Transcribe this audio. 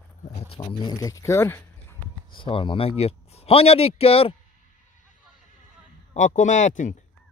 Lehet van még egy kör. Szalma megjött. Hanyadik kör? Akkor mehetünk.